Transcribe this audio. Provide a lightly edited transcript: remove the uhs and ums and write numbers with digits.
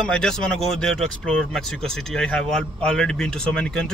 I just want to go there to explore Mexico City. I have already been to so many countries.